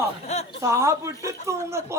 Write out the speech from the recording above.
சாப்பிட்டு தூங்க.